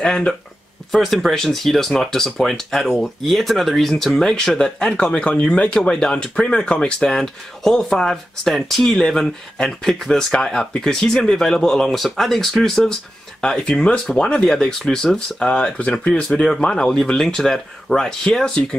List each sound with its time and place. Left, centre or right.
0.0 s speech: centre
0.9 s speech: centre